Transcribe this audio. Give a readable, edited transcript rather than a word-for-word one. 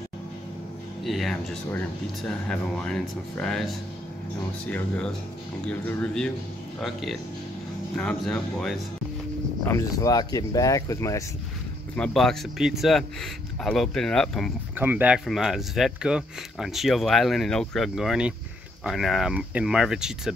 Yeah, I'm just ordering pizza, having wine and some fries, and we'll see how it goes. I'll give it a review. Fuck it. Knobs out, boys. I'm just walking back with my box of pizza. I'll open it up. I'm coming back from Cvetko on Ciovo Island in Okrug Gornji in Marvačica.